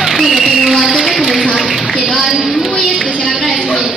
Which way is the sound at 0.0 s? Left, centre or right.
Centre.